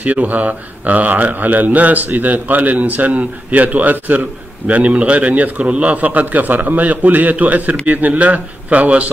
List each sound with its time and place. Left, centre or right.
0.0 s speech: right